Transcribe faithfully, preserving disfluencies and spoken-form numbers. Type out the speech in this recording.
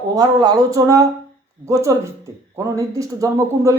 Overall আলোচনা গোচর ভিত্তিক, কোনো নির্দিষ্ট জন্মকুণ্ডলী।